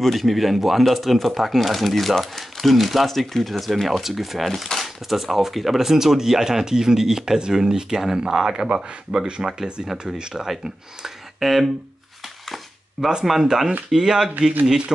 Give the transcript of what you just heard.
Würde ich mir wieder in woanders drin verpacken als in dieser dünnen Plastiktüte. Das wäre mir auch zu gefährlich, dass das aufgeht. Aber das sind so die Alternativen, die ich persönlich gerne mag. Aber über Geschmack lässt sich natürlich streiten. Was man dann eher gegen Richtung